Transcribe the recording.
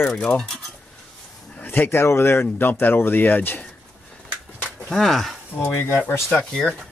There we go. Take that over there and dump that over the edge. Well, we're stuck here.